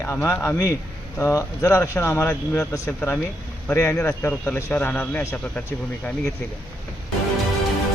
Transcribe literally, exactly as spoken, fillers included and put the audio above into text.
आम्हा आम्ही अ, जर आरक्षण आम्हाला मिळत नसेल तर आम्ही पर्यायाने रस्त्यावर उतरल्याशिवाय राहणार नाही, अशा प्रकारची भूमिका आम्ही घेतलेली आहे.